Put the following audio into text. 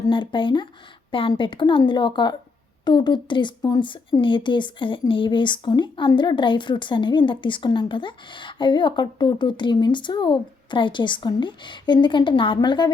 Burner పైన pan పెట్టుకుని అందులో ఒక 2 to 3 spoons నెయ్యి వేసుకొని అందులో డ్రై ఫ్రూట్స్ అనేవి ఇందాక తీసుకున్నాం కదా, అవి ఒక 2 to 3 minutes fry చేసుకోండి. ఎందుకంటే నార్మల్గా.